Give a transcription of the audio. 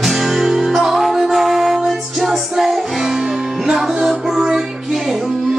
All in all, it's just another brick in